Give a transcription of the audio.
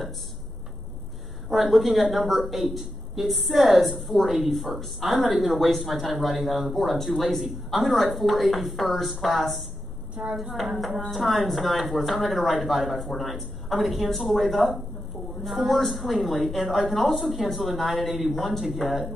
All right, looking at number 8. It says 4 81sts. I'm not even going to waste my time writing that on the board. I'm too lazy. I'm going to write 4 81sts class times 9 fourths. I'm not going to write divided by 4 ninths. I'm going to cancel away the fours cleanly, and I can also cancel the 9 and 81 to get